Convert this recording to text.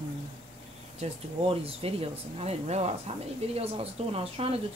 Just do all these videos, and I didn't realize how many videos I was doing. I was trying to do